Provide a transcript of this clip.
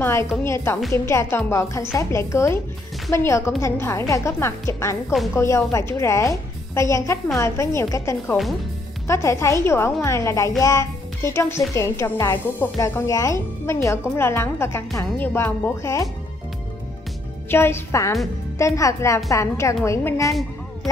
Mời cũng như tổng kiểm tra toàn bộ concept lễ cưới. Minh Nhựa cũng thỉnh thoảng ra góp mặt chụp ảnh cùng cô dâu và chú rể và dàn khách mời với nhiều cái tên khủng. Có thể thấy dù ở ngoài là đại gia, thì trong sự kiện trọng đại của cuộc đời con gái, Minh Nhựa cũng lo lắng và căng thẳng như bao ông bố khác. Joyce Phạm, tên thật là Phạm Trần Nguyễn Minh Anh.